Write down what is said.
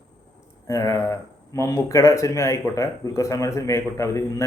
മമ്മൂക്കയുടെ സിനിമ ആയിക്കോട്ടെ, ദുൽഖർ സൽമാന്റെ സിനിമ ആയിക്കോട്ടെ, അവർ ഇന്ന.